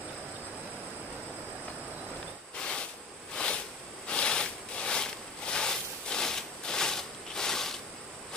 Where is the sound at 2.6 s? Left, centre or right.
Left.